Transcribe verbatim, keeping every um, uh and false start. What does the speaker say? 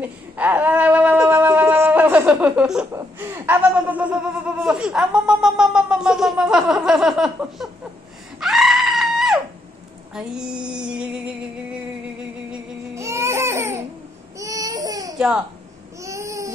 क्या?